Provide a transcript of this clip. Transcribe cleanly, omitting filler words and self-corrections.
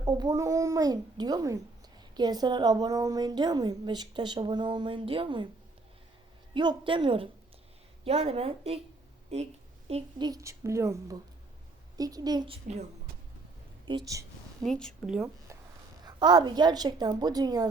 Abone olmayın diyor muyum? Gençler abone olmayın diyor muyum? Beşiktaş abone olmayın diyor muyum? Yok, demiyorum. Yani ben ilk linç biliyorum bu. İlk linç biliyorum bu. İlk linç biliyorum. Abi gerçekten bu dünyada.